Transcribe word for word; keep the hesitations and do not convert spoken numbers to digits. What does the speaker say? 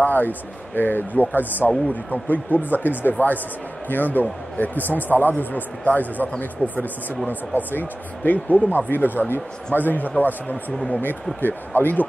É, de locais de saúde, então tem todos aqueles devices que andam, é, que são instalados em hospitais exatamente para oferecer segurança ao paciente, tem toda uma village ali, mas a gente já vai chegando no segundo momento, porque além de